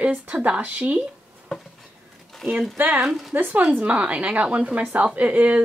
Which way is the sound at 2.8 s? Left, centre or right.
Right.